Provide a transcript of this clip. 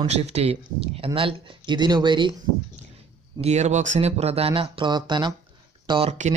Shift ചെയ്യും. എന്നാൽ ഇതിനുപരി gear ബോക്സിന് പ്രധാന പ്രവർത്തനം ടോർക്കിനെ.